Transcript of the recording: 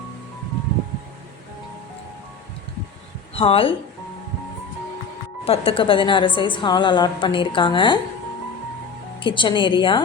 Hall 10க்கு 16 size hall allot பண்ணியிருக்காங்க. Kitchen area.